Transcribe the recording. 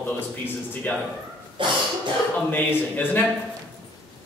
Those pieces together. Amazing, isn't it?